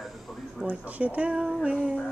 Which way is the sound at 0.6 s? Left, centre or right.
Right.